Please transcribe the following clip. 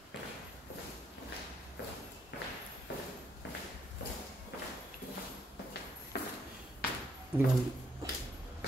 ఇదిగోండి.